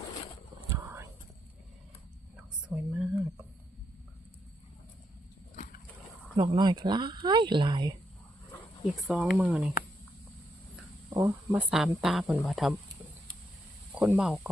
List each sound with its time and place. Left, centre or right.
2.3 s a sound: centre
6.3 s speech: centre
9.0 s speech: centre
11.1 s speech: centre
11.7 s speech: centre
13.9 s speech: centre